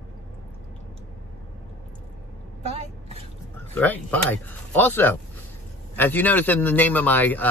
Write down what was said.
Bye. All right, bye. Also, as you notice in the name of my